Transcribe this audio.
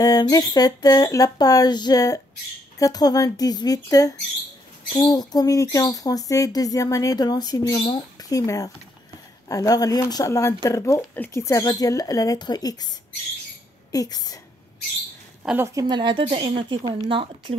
Mes fêtes, la page 98 pour communiquer en français, deuxième année de l'enseignement primaire. Alors اليوم ان شاء الله غندربوا الكتابة ديال la lettre X. X. Alors كما العادة دائما كيكون عندنا.